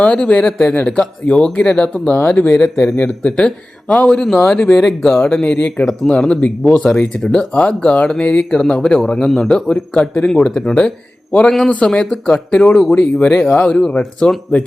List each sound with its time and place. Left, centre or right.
0.0 s speech: centre
2.6 s speech: centre
5.4 s speech: centre